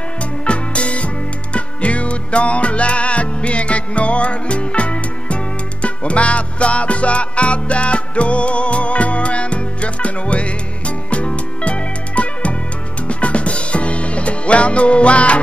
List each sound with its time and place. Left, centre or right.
0.5 s music: left